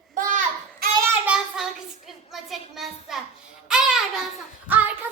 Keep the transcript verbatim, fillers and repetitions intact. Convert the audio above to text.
Bak eğer ben sana kışkırtma çekmezsem, eğer ben sana...